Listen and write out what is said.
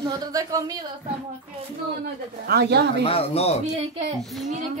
Nosotros de comida estamos aquí. No, no es detrás. Ah, ya, no. Miren que.